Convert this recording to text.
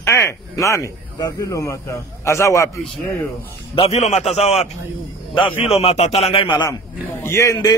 1 nani? David Lomata. Aza wapi? Yeyo. David Lomata aza wapi? David Lomata, tala ngai malamu. Ye nde.